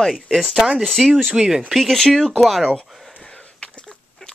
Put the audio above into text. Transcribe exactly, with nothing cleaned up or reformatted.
It's time to see who's leaving. Pikachu, Grotto.